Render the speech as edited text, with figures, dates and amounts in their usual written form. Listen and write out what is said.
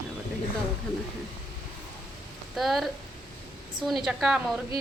हे बघा, हे दवाखाना आहे. तर सोनीच्या कामावर गेली.